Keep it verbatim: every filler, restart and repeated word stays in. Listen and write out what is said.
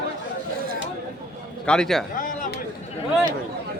গাড়িটা?